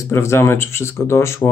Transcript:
Sprawdzamy, czy wszystko doszło.